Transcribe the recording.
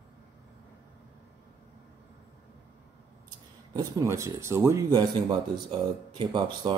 That's pretty much it. So what do you guys think about this K-pop star?